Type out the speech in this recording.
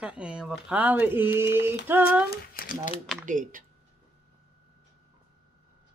En wat gaan we eten? Nou, dit.